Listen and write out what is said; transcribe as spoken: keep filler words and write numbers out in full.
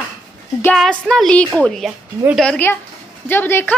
Gas ना leak हो रही है। मैं डर गया, जब देखा।